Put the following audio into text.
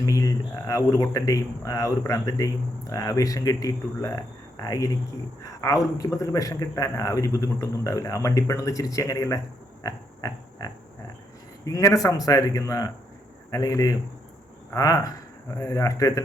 സിനിമയിൽ ആ ഒരു പൊട്ടന്റെയും ആ ഒരു പ്രാന്തന്റെയും ആ വേഷം കെട്ടിയിട്ടുള്ള എനിക്ക് ആ ഒരു മുഖ്യമന്ത്രി വേഷം കെട്ടാൻ ആ ഒരു ബുദ്ധിമുട്ടൊന്നും ഉണ്ടാവില്ല. ആ മണ്ടിപ്പെണ്ണൊന്ന് ചിരിച്ച് അങ്ങനെയല്ല ഇങ്ങനെ സംസാരിക്കുന്ന, അല്ലെങ്കിൽ ആ രാഷ്ട്രീയത്തിന്റെ.